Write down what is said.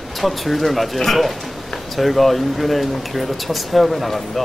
첫 주일을 맞이해서 저희가 인근에 있는 교회로 첫 사역을 나갑니다.